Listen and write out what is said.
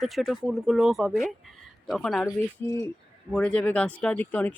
ছোট ফুলগুলো হবে, তখন আরো বেশি ভরে যাবে গাছটা, দেখতে অনেক।